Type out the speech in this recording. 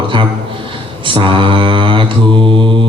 ครับ สาธุ